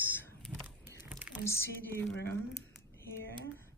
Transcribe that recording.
And CD room here.